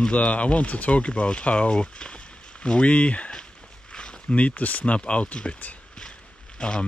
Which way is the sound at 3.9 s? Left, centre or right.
Left.